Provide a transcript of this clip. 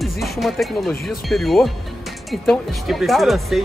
Existe uma tecnologia superior, então eles que precisa ser.